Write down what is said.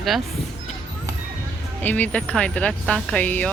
Biraz. Emir de kaydıraktan kayıyor.